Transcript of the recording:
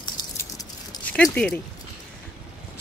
اش كديري؟